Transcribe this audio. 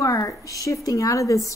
Are shifting out of this.